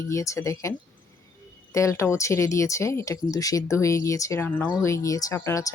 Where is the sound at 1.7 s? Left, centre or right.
Centre.